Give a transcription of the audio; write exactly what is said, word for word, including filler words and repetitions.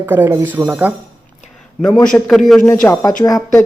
करायला विसरू नका. नमो शेतकरी योजनेच्या पाचव्या हप्त्यात.